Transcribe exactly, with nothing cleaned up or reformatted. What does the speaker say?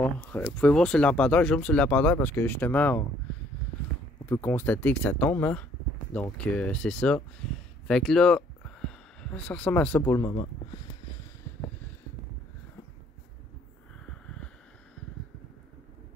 Vous pouvez voir sur le lampadaire, je zoome sur le lampadaire parce que justement, on, on peut constater que ça tombe, hein. Donc, euh, c'est ça. Fait que là, ça ressemble à ça pour le moment.